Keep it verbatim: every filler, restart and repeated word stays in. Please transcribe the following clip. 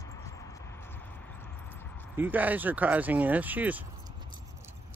You guys are causing issues.